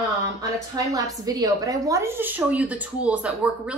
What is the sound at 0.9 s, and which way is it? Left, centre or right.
A woman's voice, centre.